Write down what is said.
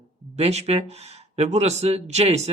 5B ve burası C ise.